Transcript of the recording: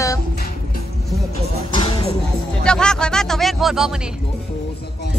เจ้าพาข่อยมาตะเวนโพดบ่มื้อนี้